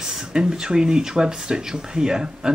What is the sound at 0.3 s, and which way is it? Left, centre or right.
Speech, centre.